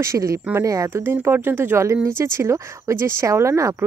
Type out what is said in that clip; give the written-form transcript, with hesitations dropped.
Slip, মানে এতদিন পর্যন্ত জলের নিচে ছিল, ওই যে শ্যাওলা না।